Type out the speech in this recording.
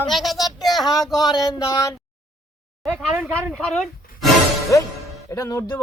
1000 টাকা করেন দান। এই খারুন খারুন খারুন। এই এটা নোট দেবো।